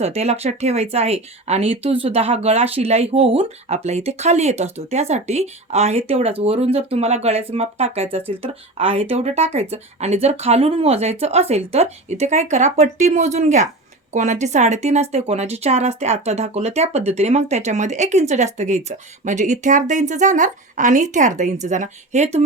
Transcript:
ते लक्षात ठेवायचं आहे. आणि इथून सुद्धा हा गळा शिलाई होऊन आपला इथे खाली येत असतो. त्यासाठी आहे तेवढाच वरून जर तुम्हाला गळ्याचं माप टाकायचं असेल तर आहे तेवढं टाकायचं आणि जर खालून मोजायचं असेल तर इथे काय करा, पट्टी मोजून घ्या. कोणाची 3.5 असते, कोणाची 4 असते, आता दाखवलं त्या पद्धतीने. मग त्याच्यामध्ये 1 इंच जास्त घ्यायचं, म्हणजे इथे अर्धा इंच जाणार आणि इथे अर्धा इंच जाणार. हे तुम्ही.